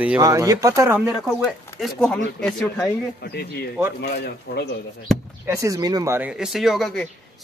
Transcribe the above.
हाँ, ये पत्थर हमने रखा हुआ है, इसको हम ऐसे उठाएंगे और ऐसे जमीन में मारेंगे। इससे ये होगा कि।